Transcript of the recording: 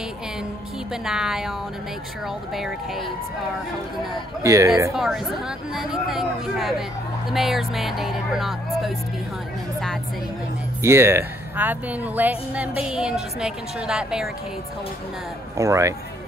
And keep an eye on and make sure all the barricades are holding up. But as far as hunting anything, we haven't. The mayor's mandated we're not supposed to be hunting inside city limits. Yeah. I've been letting them be and just making sure that barricade's holding up. All right.